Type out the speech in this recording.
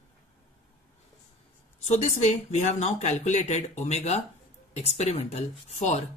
So this way we have now calculated omega experimental for